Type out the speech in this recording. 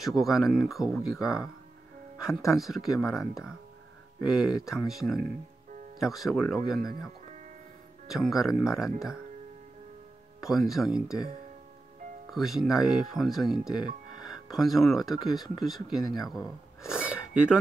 죽어가는 거북이가 한탄스럽게 말한다. 왜 당신은 약속을 어겼느냐고. 전갈은 말한다. 본성인데, 그것이 나의 본성인데 본성을 어떻게 숨길 수 있겠느냐고. 이런.